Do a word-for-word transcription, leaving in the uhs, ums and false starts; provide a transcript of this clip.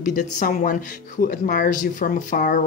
Be that someone who admires you from afar.